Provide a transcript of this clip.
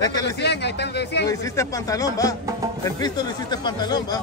Es que lo hiciste, ahí están los de 100. Lo hiciste pantalón, va. El pisto lo hiciste pantalón, va.